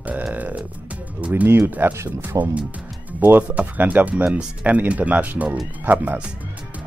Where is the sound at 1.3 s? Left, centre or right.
Right.